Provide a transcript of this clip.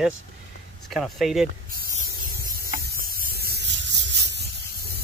This it's kind of faded.